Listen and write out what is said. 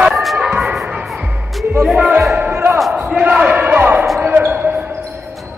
Góra! Góra! Kuba!